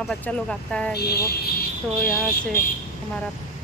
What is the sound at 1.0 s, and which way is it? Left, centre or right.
Speech, left.